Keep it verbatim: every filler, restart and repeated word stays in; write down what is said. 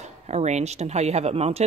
arranged and how you have it mounted.